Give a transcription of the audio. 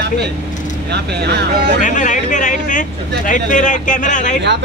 Ma'am right पे, right पे, right पे, right camera right.